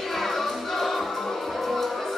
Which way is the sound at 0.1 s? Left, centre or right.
Centre.